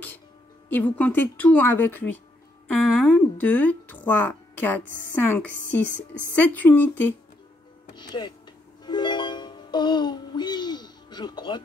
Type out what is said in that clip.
Et vous comptez tout avec lui. 1, 2, 3, 4, 5, 6, 7 unités. 7. Oh oui, je crois.